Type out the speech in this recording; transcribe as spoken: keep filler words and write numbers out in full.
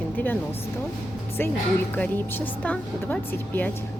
дев'яносто, цибулька ріпчаста двадцять п'ять.